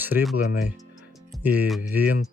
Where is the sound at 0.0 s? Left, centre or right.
Centre.